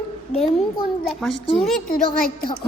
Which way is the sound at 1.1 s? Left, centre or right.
Centre.